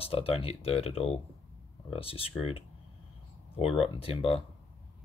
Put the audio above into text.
Don't hit dirt at all, or else you're screwed. Or rotten timber.